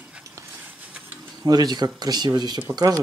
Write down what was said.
Смотрите, как красиво здесь все показывает.